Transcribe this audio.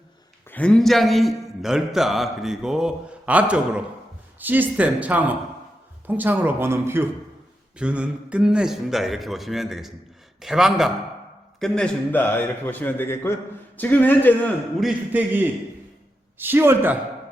굉장히 넓다. 그리고 앞쪽으로 시스템 창호, 통창으로 보는 view는 끝내준다. 이렇게 보시면 되겠습니다. 개방감 끝내준다. 이렇게 보시면 되겠고요. 지금 현재는 우리 주택이 10월달.